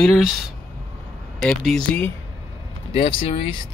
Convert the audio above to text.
Liters, FDZ, Dev Series.